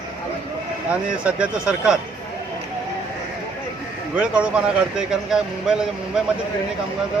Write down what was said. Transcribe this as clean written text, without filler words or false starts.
आणि सध्याचं सरकार वेळ काढूपणा काढते, कारण काय मुंबईमध्येच गिरणी कामगाराचा.